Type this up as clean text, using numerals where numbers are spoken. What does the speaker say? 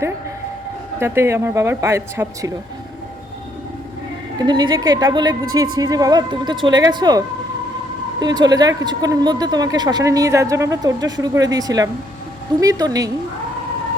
যাতে আমার বাবার পায়ের ছাপ ছিল। কিন্তু নিজেকে এটা বলে বুঝিয়েছি যে বাবা তুমি তো চলে গেছো, তুমি চলে যাওয়ার কিছুক্ষণের মধ্যে তোমাকে শ্মশানে নিয়ে যাওয়ার জন্য আমরা তোড়জোড় শুরু করে দিয়েছিলাম, তুমি তো নেই।